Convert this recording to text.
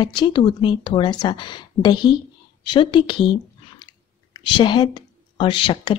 कच्चे दूध में थोड़ा सा दही, शुद्ध घी, शहद और शक्कर।